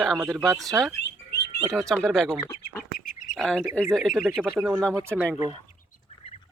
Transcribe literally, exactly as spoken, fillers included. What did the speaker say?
আমাদের বাদশা, ওটা হচ্ছে আমাদের বেগম। অ্যান্ড এই যে এটা দেখতে পাচ্ছেন, ওর নাম হচ্ছে ম্যাঙ্গো।